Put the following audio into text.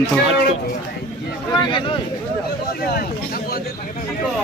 তো।